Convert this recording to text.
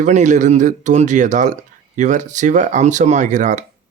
சிவனிலிருந்து தோன்றியதால் இவர் சிவ அம்சமாகிறார்.